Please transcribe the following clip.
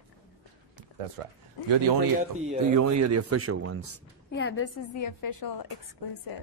That's right. You're the only the official ones. Yeah, this is the official exclusive.